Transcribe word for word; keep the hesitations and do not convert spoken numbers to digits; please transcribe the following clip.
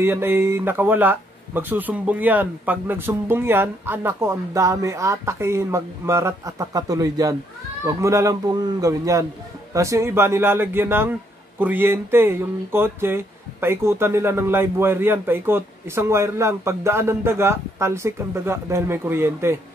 Yan ay nakawala, magsusumbong yan. Pag nagsumbong yan, anak ko, ang dami, atakihin, mag, marat-atak ka tuloy dyan. Huwag mo na lang pong gawin yan. Tapos yung iba, nilalagyan ng kuryente, yung kotse, paikutan nila ng live wire yan, paikot. Isang wire lang, pagdaan ng daga, talsik ang daga dahil may kuryente.